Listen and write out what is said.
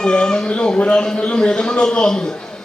പുരാണങ്ങളിലും ഉപപുരാണങ്ങളിലും വേദങ്ങളിലും ഒക്കെ വന്നത്.